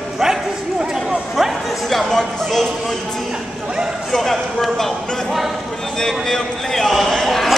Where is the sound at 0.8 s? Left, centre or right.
Centre.